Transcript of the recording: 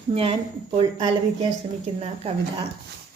ഞാൻ ഇപ്പോൾ ആലപിക്കാൻ ശ്രമിക്കുന്ന കവിത.